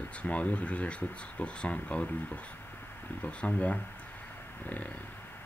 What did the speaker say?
Çıxmalıyıq. 280 çıx 90 qalır 190 və.